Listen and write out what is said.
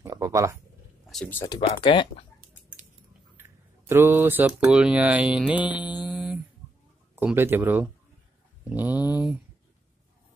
Nggak apa-apa lah, masih bisa dipakai. Terus spoolnya ini komplit ya bro. Ini.